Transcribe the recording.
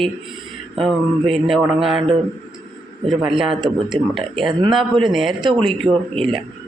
പിന്നെ ഉണങ്ങാണ്ട് ഒരു വല്ലാത്ത ബുദ്ധിമുട്ട്. എന്നാൽ പോലും നേരത്തെ കുളിക്കുമോ? ഇല്ല.